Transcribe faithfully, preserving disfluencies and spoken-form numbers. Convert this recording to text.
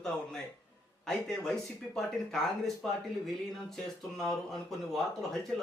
ఉన్నాయి. అయితే వైసీపీ పార్టీని కాంగ్రెస్ పార్టీలు విలీనం చేస్తున్నారు అని కొన్ని వార్తలు హల్చల్.